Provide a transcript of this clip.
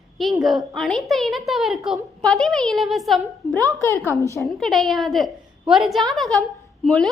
இங்கு அனைத்து இனத்தவருக்கும் பதிவு இலவசம், புரோக்கர் கமிஷன் கிடையாது. ஒரு ஜாதகம் முழு.